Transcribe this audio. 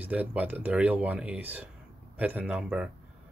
Is that, but the real one is pattern number.